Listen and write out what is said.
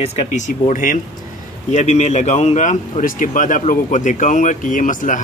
इसका PC board है, यह भी मैं लगाऊंगा और इसके बाद आप लोगों को दिखाऊंगा कि ये मसला।